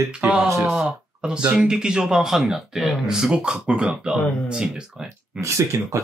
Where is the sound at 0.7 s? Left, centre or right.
Centre.